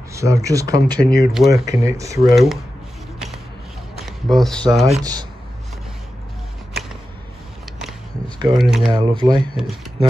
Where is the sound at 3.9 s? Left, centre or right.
Centre.